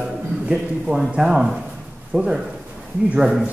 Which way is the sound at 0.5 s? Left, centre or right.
Centre.